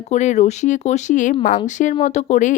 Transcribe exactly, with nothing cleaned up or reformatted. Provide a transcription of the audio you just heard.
করে রসিয়ে কষিয়ে মাংসের মতো করে।